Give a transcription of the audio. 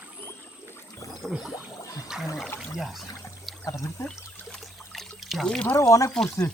এইবারও অনেক পড়ছে।